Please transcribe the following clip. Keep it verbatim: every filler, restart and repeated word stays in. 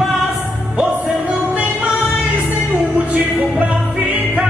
Você não tem mais nenhum motivo pra ficar.